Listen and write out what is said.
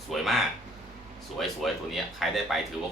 สวยมาก สวยสวยตัวนี้ใครได้ไปถือว่า